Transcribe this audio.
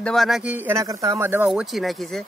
દવા નાખી એના કરતાં આમાં દવા ઓછી નાખી છે.